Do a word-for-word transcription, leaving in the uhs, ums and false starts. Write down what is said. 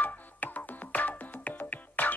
(no speech)